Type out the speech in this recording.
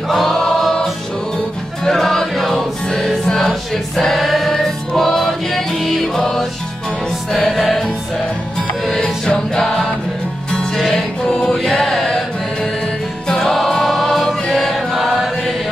Oczu ronią łzy z naszych serc, płonie miłość, puste ręce wyciągamy, dziękujemy Tobie, Maryjo.